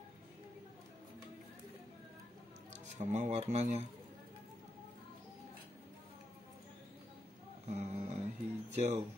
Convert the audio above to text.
Sama warnanya hijau.